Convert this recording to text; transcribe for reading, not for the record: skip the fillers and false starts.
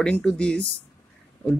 According to this, we'll